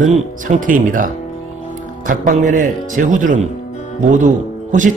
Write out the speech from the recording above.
상태입니다. 각 방면의 제후들은 모두 호시.